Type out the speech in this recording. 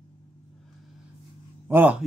Voilà.